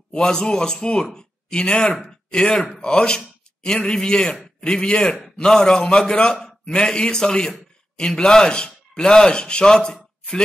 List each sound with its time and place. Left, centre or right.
0.1 s a man's voice: centre
2.8 s a man's voice: left